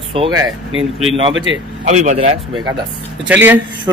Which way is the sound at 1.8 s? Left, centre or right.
Right.